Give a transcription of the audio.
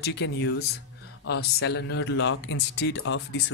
You can use a solenoid lock instead of this.